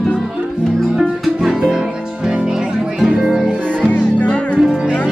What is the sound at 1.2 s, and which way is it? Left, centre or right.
Music, centre.